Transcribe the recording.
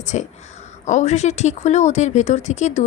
অবশেষে ঠিক হলো ওদের ভেতর থেকে দু